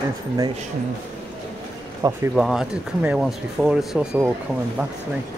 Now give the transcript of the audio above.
Information, coffee bar. I did come here once before, it's sort of all coming back to me.